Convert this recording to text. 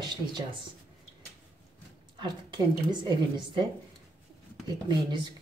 Başlayacağız. Artık kendiniz evinizde ekmeğiniz.